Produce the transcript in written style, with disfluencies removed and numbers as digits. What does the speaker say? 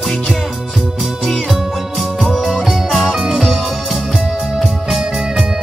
We can't deal with ordinary love.